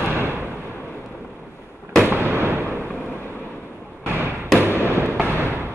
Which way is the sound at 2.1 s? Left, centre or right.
Right.